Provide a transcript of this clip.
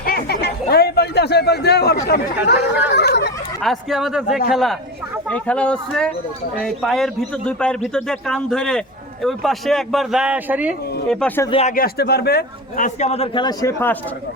এই পাশ দিয়ে আসো, এই পাশ দিয়ে। আজকে আমাদের যে খেলা, এই খেলা হচ্ছে এই পায়ের ভিতর, দুই পায়ের ভিতর দিয়ে কান ধরে ওই পাশে একবার যায় আসারি, এই পাশে যে আগে আসতে পারবে আজকে আমাদের খেলা সে ফার্স্ট।